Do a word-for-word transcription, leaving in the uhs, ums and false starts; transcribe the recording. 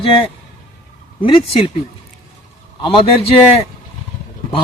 যে মৃৎশিল্পী, আমাদের যে।